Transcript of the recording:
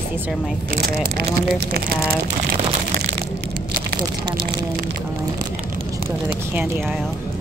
These are my favorite. I wonder if they have the tamarind kind. Should go to the candy aisle.